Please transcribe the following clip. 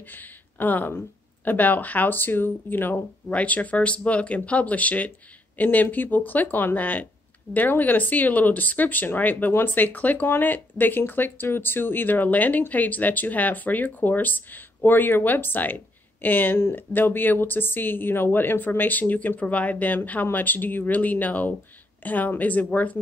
About how to, write your first book and publish it. And then people click on that. They're only going to see your little description, right? But once they click on it, they can click through to either a landing page that you have for your course or your website. And they'll be able to see, what information you can provide them. How much do you really know? Is it worth